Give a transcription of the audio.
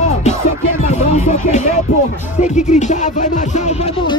Só quer mamão, só quer mel, porra. Tem que gritar, vai matar ou vai morrer.